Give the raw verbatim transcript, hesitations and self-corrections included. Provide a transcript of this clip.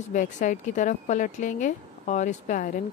Back side की तरफ पलट लेंगे और इस पर आयरन।